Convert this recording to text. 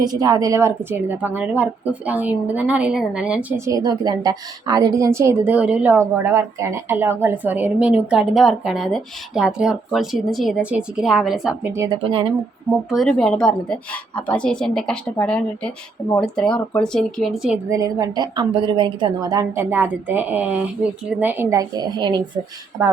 വെച്ചിട്ട് ആദ്യമല്ലേ വർക്ക് ചെയ്യുന്നത്. അപ്പോൾ അങ്ങനെ ഒരു വർക്ക് ഉണ്ടെന്ന് തന്നെ അറിയില്ല. എന്നാലും ഞാൻ ചെയ്ത് നോക്കിയതാണ് കേട്ടോ. ആദ്യമായിട്ട് ഞാൻ ചെയ്തത് ഒരു ലോഗോയുടെ വർക്കാണ്. ലോഗോ അല്ല, സോറി, ഒരു മെനു കാർഡിന്റെ വർക്കാണ്. അത് രാത്രി ഉറക്കമൊഴിച്ചിരുന്ന് ചെയ്ത ചേച്ചിക്ക് രാവിലെ സബ്മിറ്റ് ചെയ്തപ്പോൾ ഞാൻ 30 രൂപയാണ് പറഞ്ഞത്. അപ്പോൾ ആ ചേച്ചി എന്റെ കഷ്ടപ്പാട് കണ്ടിട്ട് മോൾ ഇത്രയും ഉറക്കമൊഴിച്ച് എനിക്ക് വേണ്ടി ചെയ്തതല്ലേ എന്ന് പറഞ്ഞിട്ട് 50 രൂപ എനിക്ക് തന്നു. അതാണ് എന്റെ ആദ്യത്തെ വീട്ടിലിരുന്ന് ഉണ്ടാക്കിയ ഏണിങ്സ്. അപ്പോൾ.